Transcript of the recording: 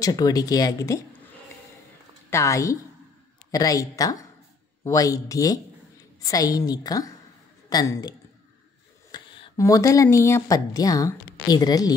ಚಟುವಟಿಕೆಯಾಗಿದೆ. ತಾಯಿ, ರೈತ, ವೈದ್ಯೆ, ಸೈನಿಕ, ತಂದೆ. ಮೊದಲನೆಯ ಪದ್ಯ ಇದರಲ್ಲಿ.